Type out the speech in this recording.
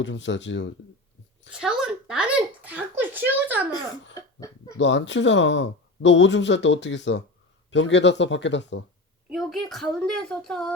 오줌 싸지. 자원 나는 자꾸 치우잖아. 너 안 치우잖아. 너 오줌 쌀 때 어떻게 싸? 변기에다 싸, 밖에다 싸? 여기 가운데에서 사.